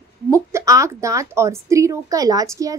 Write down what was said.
मुफ्त आंख, दांत और स्त्री रोग का इलाज किया।